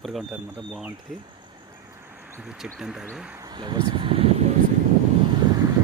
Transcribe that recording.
సూపర్గా ఉంటుంది అనమాట, బాగుంటుంది. ఇది చెట్టు అంతా అదే ఫ్లవర్స్.